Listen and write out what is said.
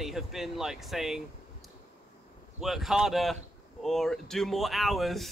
Have been like saying, work harder or do more hours.